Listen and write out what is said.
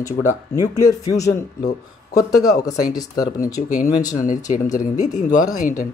నుంచి కూడా న్యూక్లియర్ ఫ్యూజన్లో కొత్తగా ఒక సైంటిస్ట్ తరపు నుంచి ఒక ఇన్వెన్షన్ అనేది చేయడం జరిగింది. దీని ద్వారా ఏంటంటే